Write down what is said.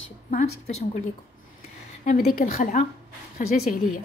ما عرفتش كيفاش نقول لكم. أنا بديك الخلعة خرجت عليا.